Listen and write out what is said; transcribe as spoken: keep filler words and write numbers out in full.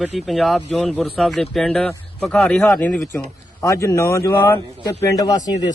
کمیٹی پنجاب زون برج صاحب دے پنڈ بھکاری ہارنی دے وچوں اج نوجوان تے پنڈ واسیاں دے۔